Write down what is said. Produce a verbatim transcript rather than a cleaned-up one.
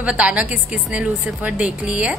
बताना किस किसने लूसीफर देख ली है।